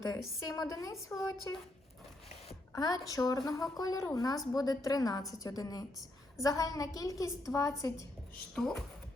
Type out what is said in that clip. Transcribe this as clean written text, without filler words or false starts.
7 одиниць в лоті, а чорного кольору у нас буде 13 одиниць. Загальна кількість 20 штук.